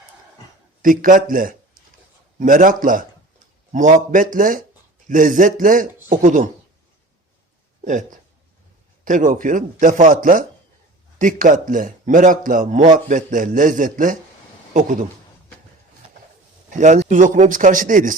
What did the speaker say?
dikkatle, merakla, muhabbetle, lezzetle okudum. Evet. Tekrar okuyorum. Defaatla, dikkatle, merakla, muhabbetle, lezzetle okudum. Yani cüz okumaya biz karşı değiliz.